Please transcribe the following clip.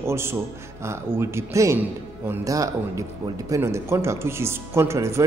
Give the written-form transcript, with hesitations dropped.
Also will depend on that, or will depend on the contract, which is contrary.